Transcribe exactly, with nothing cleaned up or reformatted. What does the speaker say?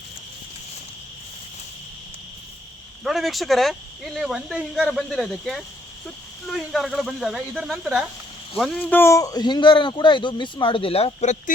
ನೋಡಿ ವೀಕ್ಷಕರೇ, ಇಲ್ಲಿ ಒಂದೇ ಹಿಂಗಾರ ಬಂದಿಲ್ಲ, ಇದಕ್ಕೆ ಸುತ್ತಲೂ ಹಿಂಗಾರಗಳು ಬಂದಿದ್ದಾವೆ. ಇದರ ನಂತರ ಒಂದು ಹಿಂಗಾರನ ಕೂಡ ಇದು ಮಿಸ್ ಮಾಡೋದಿಲ್ಲ. ಪ್ರತಿ.